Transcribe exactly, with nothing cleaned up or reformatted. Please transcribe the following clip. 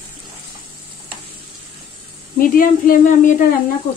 Medium ফ্লেমে আমি এটা রান্না করছি।